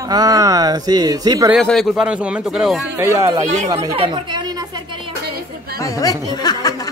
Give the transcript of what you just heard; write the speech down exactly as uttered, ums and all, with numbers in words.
Ah, sí, sí, pero ellas se disculparon en su momento, creo. Ella, la Jenny, la mexicana. Porque yo ni nacer quería.